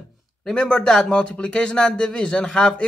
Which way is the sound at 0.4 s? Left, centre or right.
Centre.